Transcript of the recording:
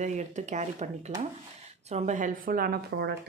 எடுத்து கேரி பண்ணிக்கலாம். ஸோ ரொம்ப ஹெல்ப்ஃபுல்லான ப்ராடக்ட்.